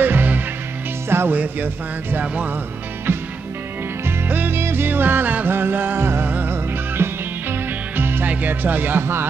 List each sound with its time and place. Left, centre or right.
0.0 s music: right
1.0 s music: right
1.3 s music: right
4.5 s music: right
5.5 s music: right
5.9 s music: right
6.2 s music: right
6.5 s music: right
8.3 s speech: right
9.0 s a man's voice: right